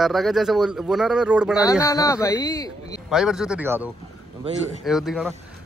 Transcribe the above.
रहा है जैसे वो ना रोड बना ना ना भाई। भाई पर जूते दिखा दो भाई, ये दिखाना।